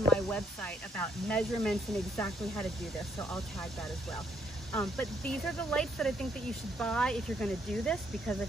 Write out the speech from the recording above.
My website about measurements and exactly how to do this, so I'll tag that as well. But these are the lights that I think that you should buy if you're going to do this, because I